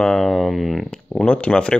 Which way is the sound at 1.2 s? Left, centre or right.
Left.